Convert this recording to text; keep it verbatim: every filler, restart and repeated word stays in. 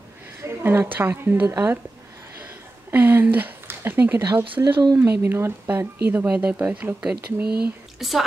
And I tightened it up, and I think it helps a little, maybe not, but either way they both look good to me. So.